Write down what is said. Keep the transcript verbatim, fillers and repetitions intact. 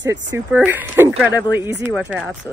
It's super incredibly easy, which I absolutely